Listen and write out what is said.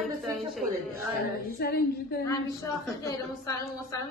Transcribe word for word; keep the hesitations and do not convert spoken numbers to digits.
به فکر خودت. آره. یه ذره اینجوری داره. همیشه آخه غیر مستقیم مستقیم.